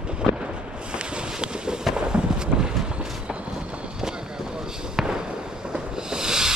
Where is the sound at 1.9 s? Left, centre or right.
Centre.